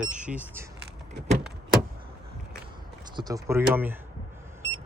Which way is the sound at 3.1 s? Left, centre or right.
Centre.